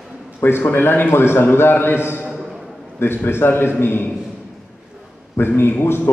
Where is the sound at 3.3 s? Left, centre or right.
Left.